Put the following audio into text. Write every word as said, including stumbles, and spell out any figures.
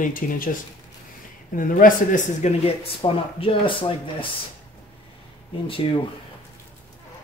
eighteen inches. And then the rest of this is gonna get spun up just like this into